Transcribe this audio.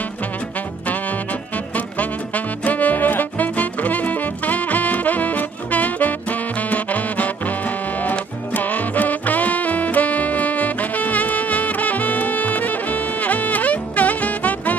(no speech)